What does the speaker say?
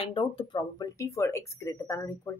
Find out the probability for x greater than or equal